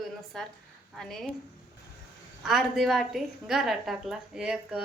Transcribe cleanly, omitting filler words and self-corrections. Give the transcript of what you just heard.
चवीनुसार आणि अर्धी वाटी गरा टाकला. एक.